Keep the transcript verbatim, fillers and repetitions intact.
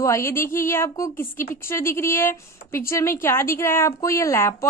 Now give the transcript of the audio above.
तो आइए देखिए, ये आपको किसकी पिक्चर दिख रही है, पिक्चर में क्या दिख रहा है आपको? ये लेपर्ड।